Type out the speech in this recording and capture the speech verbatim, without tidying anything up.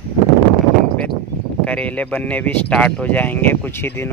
अब इन पे करेले बनने भी स्टार्ट हो जाएंगे कुछ ही दिनों।